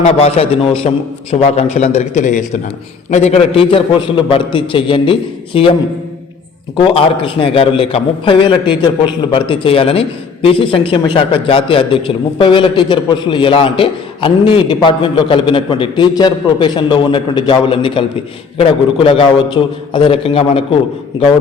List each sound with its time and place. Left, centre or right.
0.0 s a man's voice: left
6.7 s a man's voice: centre